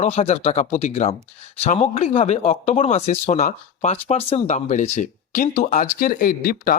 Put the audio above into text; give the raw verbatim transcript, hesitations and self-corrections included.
হাজার টাকা প্রতি গ্রাম। সামগ্রিকভাবে অক্টোবর মাসে সোনা পাঁচ পার্সেন্ট দাম বেড়েছে, কিন্তু আজকের এই ডিপটা।